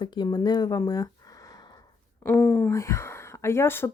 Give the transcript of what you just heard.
Такими нервами. Ой. А я що.